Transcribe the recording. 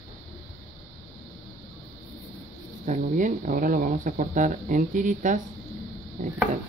Quitarlo bien. Ahora lo vamos a cortar en tiritas. Voy a quitar.